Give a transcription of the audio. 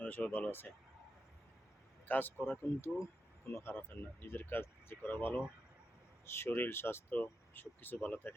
সবাই ভালো আছেন। কাজ করা কিন্তু কোনো খারাপের না, নিজের কাজ নিজে করা ভালো, শরীর স্বাস্থ্য সব কিছু ভালো থাকে।